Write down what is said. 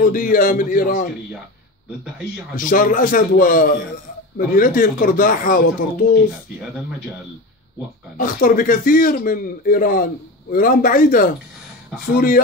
السعودية من إيران. بشار الأسد ومدينته القرداحة وطرطوس أخطر بكثير من إيران، وإيران بعيدة، سوريا.